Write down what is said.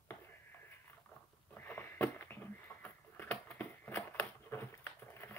Okay.